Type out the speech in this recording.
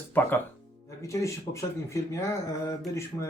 W pakach. Jak widzieliście w poprzednim filmie, byliśmy